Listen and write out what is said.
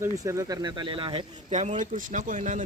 विसर्ग करण्यात आलेला आहे. त्यामुळे कृष्णा कोयना.